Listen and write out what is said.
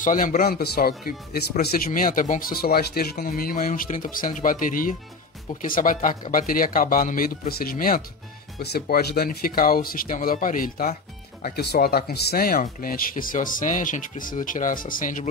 Só lembrando, pessoal, que esse procedimento é bom que o seu celular esteja com no mínimo aí uns 30% de bateria, porque se a bateria acabar no meio do procedimento, você pode danificar o sistema do aparelho, tá? Aqui o celular tá com senha, ó, o cliente esqueceu a senha, a gente precisa tirar essa senha.